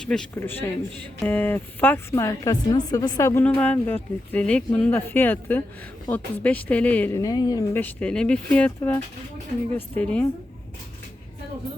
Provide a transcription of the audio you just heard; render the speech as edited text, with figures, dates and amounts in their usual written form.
5 kuruşaymış. Fax markasının sıvı sabunu var 4 litrelik. Bunun da fiyatı 35 TL yerine 25 TL bir fiyatı var. Şunu göstereyim.